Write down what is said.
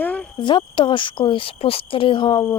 За пташкою спостерігав.